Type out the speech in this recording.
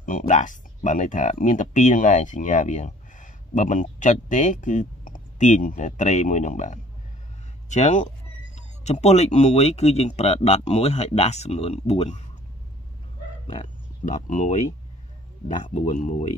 និង dash បានន័យថាមានតែពីរហ្នឹងឯងសញ្ញាវាបើមិនចុចទេគឺទាញត្រេមួយហ្នឹងបាទអញ្ចឹងចំពោះលេខ1គឺយើងប្រើ dot 1ហើយ dash ចំនួន4បាទ dot 1 dash 4 1។